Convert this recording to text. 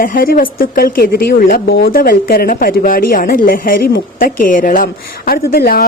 ലഹരി വസ്തുക്കൾക്കെതിരെയുള്ള ബോധവൽക്കരണ പരിപാടിയാണ് ലഹരി മുക്ത കേരളം. അടുത്തത്.